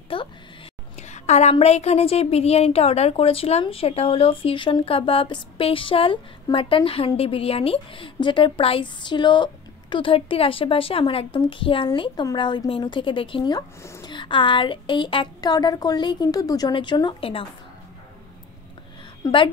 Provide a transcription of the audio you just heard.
তো আর আমরা এখানে যে বিরিয়ানিটা অর্ডার করেছিলাম সেটা হলো fusion kebab special mutton handi biryani, যেটার প্রাইস ছিল 230-র আশেপাশে। আমার একদম খেয়াল নেই, তোমরা ওই মেনু থেকে দেখে নিও। আর এই একটা অর্ডার করলেই কিন্তু দুজনের জন্য এনাফ। বাট।